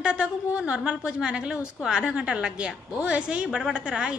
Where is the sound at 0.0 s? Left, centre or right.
Centre.